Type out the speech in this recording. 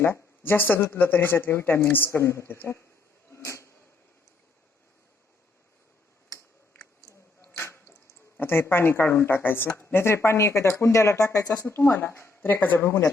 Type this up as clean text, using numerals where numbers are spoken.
जास्त धुतलं तर ह्याच्यातले विटॅमिन्स कमी होते. तर आता हे पाणी काढून टाकायचं, नाहीतर हे पाणी एखाद्या कुंड्याला टाकायचं असलं तुम्हाला तर एखाद्या भगुण्यात.